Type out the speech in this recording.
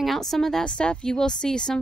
Out some of that stuff, you will see some